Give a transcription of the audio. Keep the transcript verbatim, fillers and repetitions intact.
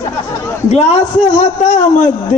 Glass हातामध्ये.